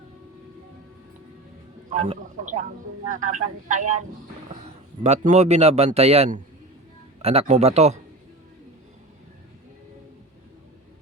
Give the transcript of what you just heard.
Lagi ko siyang binabantayan. Ba't mo binabantayan? Anak mo ba to?